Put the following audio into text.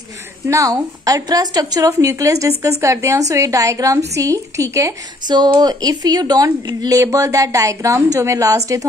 Now ultra structure of nucleus discuss کردے ہاں۔ سو ایہہ ڈایاگرام سی، ٹھیک ہے۔ So if you don't label that diagram, جو میں لاسٹ ڈے۔